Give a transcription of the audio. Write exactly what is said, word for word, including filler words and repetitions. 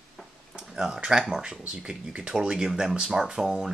Uh, track marshals. You could you could totally give them a smartphone.